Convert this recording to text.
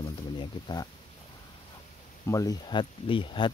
Teman-teman ya, kita melihat-lihat.